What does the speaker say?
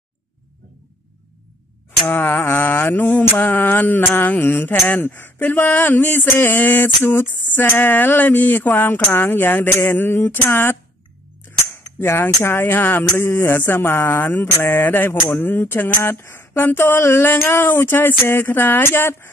หนุมานนั่งแท่นเป็นว่านวิเศษสุดแสนและมีความขลังอย่างเด่นชัด อย่างใช้ห้ามเลือดสมานแผลได้ผลชะงัดลำต้นและเงาใช้เสกคายัด